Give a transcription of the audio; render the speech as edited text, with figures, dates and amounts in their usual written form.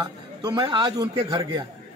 तो मैं आज उनके घर गया।